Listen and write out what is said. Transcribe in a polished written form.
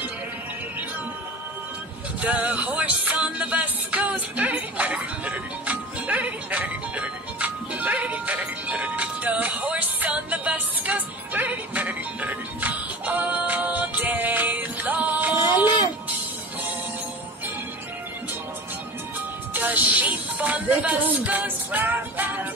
The horse on the bus goes. The horse on the bus goes all day long. The sheep on the bus goes.